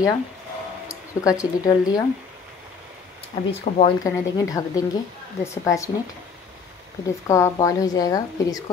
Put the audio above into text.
दिया, सूखा चिली डाल दिया। अभी इसको बॉईल करने देंगे, ढक देंगे 10 से 5 मिनट। फिर इसका बॉईल हो जाएगा। फिर इसको।